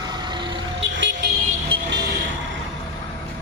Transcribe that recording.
(no speech)